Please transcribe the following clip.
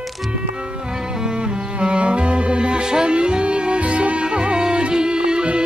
Kogo nasza miłość obchodzi?